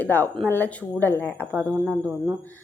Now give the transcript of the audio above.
ഇതാവും, നല്ല ചൂടല്ലേ, അപ്പോൾ അതുകൊണ്ടാണെന്ന് തോന്നുന്നു.